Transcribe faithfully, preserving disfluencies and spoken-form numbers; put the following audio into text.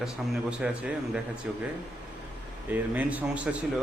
সামনে বসে আছে, আমি দেখাচ্ছি ওকে। এর মেন সমস্যা ছিল।